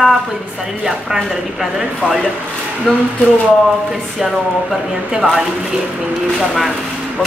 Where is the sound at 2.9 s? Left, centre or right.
Centre.